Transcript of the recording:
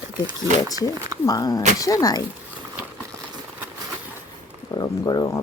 এতে কি আছে? মা নাই, গরম গরম।